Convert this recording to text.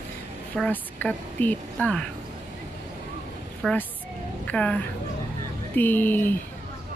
Frascatita. Frascati.